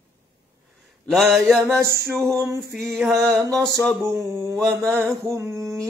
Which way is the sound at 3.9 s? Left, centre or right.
Right.